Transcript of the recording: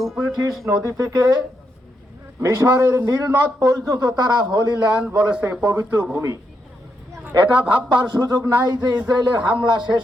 Euphrates নদী থেকে মিশরের নীল নদ পর্যন্ত তারা হোলি ল্যান্ড বলেছে, পবিত্র ভূমি। এটা ভাববার সুযোগ নাই যে ইসরায়েলের হামলা শেষ।